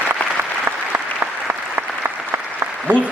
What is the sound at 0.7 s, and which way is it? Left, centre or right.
Applause, right.